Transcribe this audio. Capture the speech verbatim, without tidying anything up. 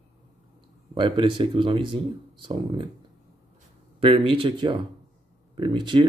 Vai aparecer aqui os nomezinhos, só um momento. Permite aqui, ó. Permitir.